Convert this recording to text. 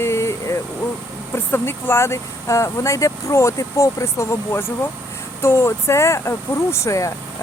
Представник влади, вона йде проти, попри Слово Божого, то це порушує.